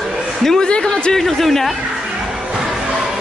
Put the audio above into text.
Nu moet ik hem natuurlijk nog doen, hè?